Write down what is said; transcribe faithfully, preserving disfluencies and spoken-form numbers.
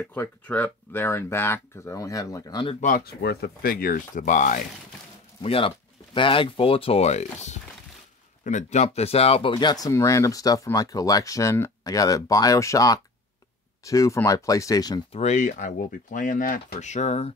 A quick trip there and back because I only had like a hundred bucks worth of figures to buy. We got a bag full of toys. I'm gonna dump this out, but we got some random stuff for my collection. I got a BioShock two for my PlayStation three. I will be playing that for sure.